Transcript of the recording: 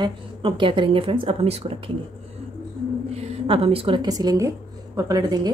अब क्या करेंगे फ्रेंड्स, अब हम इसको रखेंगे, अब हम इसको रख के सिलेंगे और पलट देंगे।